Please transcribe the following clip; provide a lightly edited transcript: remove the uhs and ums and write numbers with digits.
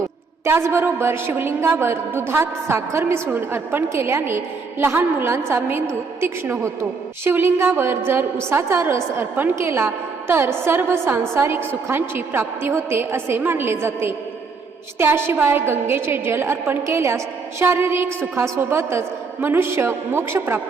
त्याचबरोबर शिवलिंगावर दुधात साखर मिसळून अर्पण केल्याने लहान मुलांचा मेंदू तीक्ष्ण होतो. शिवलिंगावर जर उसाचा रस अर्पण केला तर सर्व सांसारिक सुखांची प्राप्ती होते असे मानले जाते. त्याशिवाय गंगेचे जल अर्पण केल्यास शारीरिक सुखासोबतच मनुष्य मोक्ष प्राप्त.